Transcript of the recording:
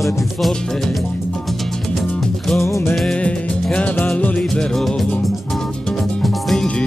Più forte, come cavallo libero, stringi.